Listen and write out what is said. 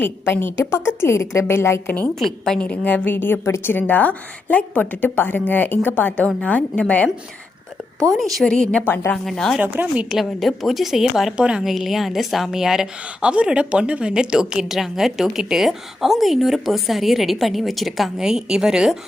Click பண்ணிவிட்டு பக்கத்தில் இருக்கிற பெல் ஐக்கனையும் கிளிக் பண்ணிடுங்க. வீடியோ பிடிச்சிருந்தா லைக் போட்டுட்டு பாருங்கள். இங்கே பார்த்தோன்னா நம்ம புவனேஸ்வரி என்ன பண்ணுறாங்கன்னா, ரகுராம் வீட்டில் வந்து பூஜை செய்ய வரப்போகிறாங்க இல்லையா அந்த சாமியார், அவரோட பொண்ணை வந்து தூக்கிடுறாங்க. தூக்கிட்டு அவங்க இன்னொரு பூசாரியை ரெடி பண்ணி வச்சுருக்காங்க. இவர்